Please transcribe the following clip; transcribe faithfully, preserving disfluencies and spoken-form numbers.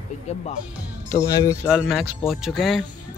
के बाद। तो भाई अभी फ़िलहाल मैक्स पहुंच चुके हैं।